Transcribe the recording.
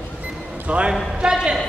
Time. Judges.